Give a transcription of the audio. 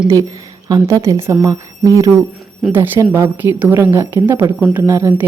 అంతా తెలుసమ్మా, మీరు దర్శన్ బాబుకి దూరంగా కింద పడుకుంటున్నారంతే.